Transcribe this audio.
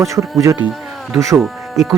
বছর পুজোটি 221।